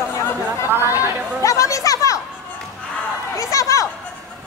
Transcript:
Davo bisa, Vo. Bisa, Vo.